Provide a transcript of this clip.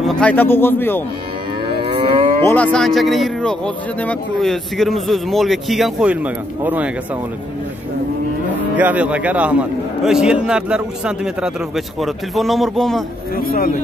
Qayta bo'g'ozmi yo'qmi? Bolasi anchagina yirikroq. Hozircha demak sigirimiz o'zi molga kiygan qo'yilmagan. Hormang aka, assalomu alaykum. Gap yo'q aka, rahmat. O'sha yil narxlari 3 sm atrofiga chiqib boradi. Telefon nomer bormi? 90.